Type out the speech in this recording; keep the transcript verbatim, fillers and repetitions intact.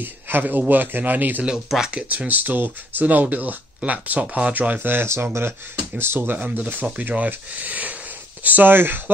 Have it all working. I need a little bracket to install. It's an old little laptop hard drive there, so I'm gonna install that under the floppy drive. So.